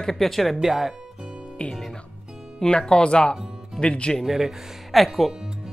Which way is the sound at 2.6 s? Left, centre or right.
Left.